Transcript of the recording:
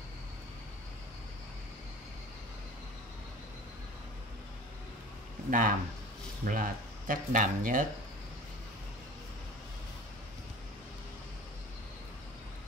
Đàm là chất đàm nhớt.